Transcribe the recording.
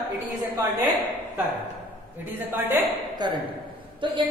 It is called a current. It is called a current. So.